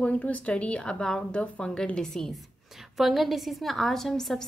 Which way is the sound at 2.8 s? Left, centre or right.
Centre.